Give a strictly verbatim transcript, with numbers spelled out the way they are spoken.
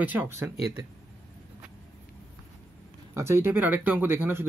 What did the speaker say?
রয়েছে অপশন এতে। আচ্ছা, এই টাইপের আরেকটা অঙ্ক দেখে নাও শুধু।